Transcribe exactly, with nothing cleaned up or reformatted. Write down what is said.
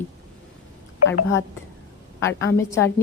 আর ভাত আর আমের চাটনি।